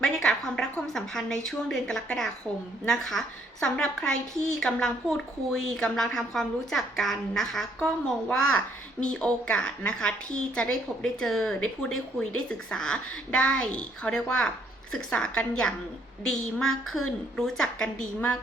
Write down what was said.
บรรยากาศความรักความสัมพันธ์ในช่วงเดือนกรกฎาคมนะคะสำหรับใครที่กำลังพูดคุยกำลังทำความรู้จักกันนะคะ ก็มองว่ามีโอกาสนะคะที่จะได้พบได้เจอ ได้พูดได้คุยได้ศึกษาได้เขาเรียกว่าศึกษากันอย่างดีมากขึ้น รู้จักกันดีมาก